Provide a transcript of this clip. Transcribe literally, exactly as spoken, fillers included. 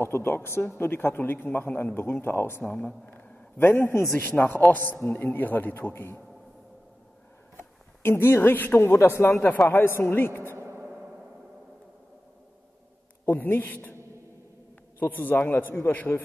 Orthodoxe, nur die Katholiken machen eine berühmte Ausnahme, wenden sich nach Osten in ihrer Liturgie. In die Richtung, wo das Land der Verheißung liegt. Und nicht sozusagen als Überschrift.